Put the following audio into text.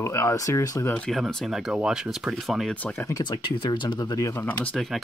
Seriously though, if you haven't seen that, go watch it. It's pretty funny. It's like, I think it's like 2/3 into the video if I'm not mistaken. I